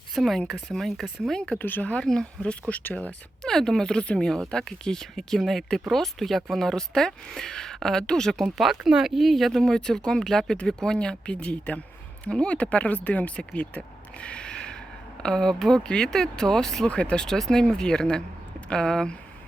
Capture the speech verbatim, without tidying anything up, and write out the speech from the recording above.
Саменька, саменька, саменька, дуже гарно розкущилась. Ну, я думаю, зрозуміло, так, який, який в неї тип росту, як вона росте. Дуже компактна і, я думаю, цілком для підвіконня підійде. Ну і тепер роздивимося квіти. Бо квіти, то, слухайте, щось неймовірне.